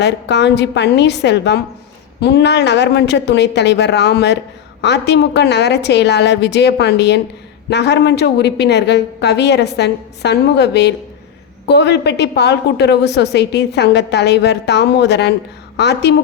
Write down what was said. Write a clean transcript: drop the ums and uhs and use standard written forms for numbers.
காஞ்சி பன்னீர்செல்வம், முன்னாள் நகர்மன்ற துணைத் தலைவர் ராமர், அதிமுக நகரச் செயலாளர் விஜயபாண்டியன், நகர்மன்ற உறுப்பினர்கள் கவியரசன், சண்முகவேல், கோவில்பட்டி பால் கூட்டுறவு சொசைட்டி சங்க தலைவர் தாமோதரன், அதிமுக.